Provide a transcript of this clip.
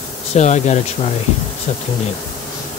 So I gotta try something new.